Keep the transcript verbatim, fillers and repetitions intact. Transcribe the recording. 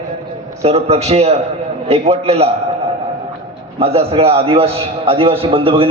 सर्व पक्षीय एकवटलेला माझा सगळा आदिवासी आदिवासी बंधू भगिनी.